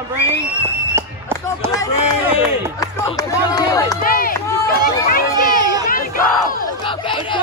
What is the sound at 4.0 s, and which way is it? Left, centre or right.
Speech, left.